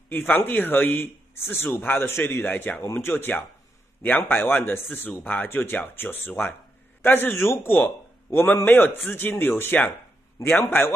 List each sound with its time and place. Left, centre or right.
0.1 s a man's voice: left
2.4 s a man's voice: left
2.8 s a man's voice: left
10.4 s a man's voice: left
10.8 s a man's voice: left